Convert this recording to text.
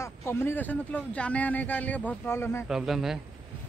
Communication मतलब जाने आने का लिए बहुत प्रॉब्लम है। प्रॉब्लम है।